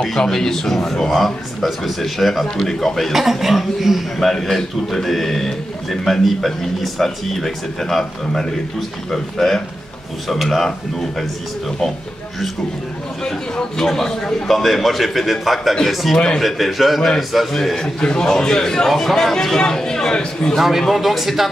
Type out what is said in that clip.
Corbeil-Essonnes. C'est parce que c'est cher à tous les Corbeil-Essonnois. Malgré toutes les manips administratives, etc., malgré tout ce qu'ils peuvent faire, nous sommes là, nous résisterons jusqu'au bout. Non, bah, attendez, moi j'ai fait des tracts agressifs quand j'étais jeune, ça c'est... Non mais bon, donc c'est un